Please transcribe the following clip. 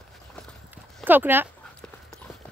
Coconut.